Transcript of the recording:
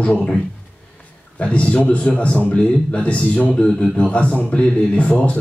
Aujourd'hui. La décision de se rassembler, la décision de rassembler les forces,